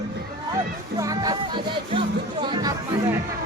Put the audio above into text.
કૂતરો આકાશમાં જાય છે, કૂતરો આકાશમાં જાય.